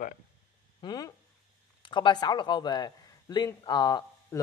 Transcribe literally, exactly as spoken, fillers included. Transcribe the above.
Vậy. Ừ. Câu ba mươi sáu là câu về liên uh,.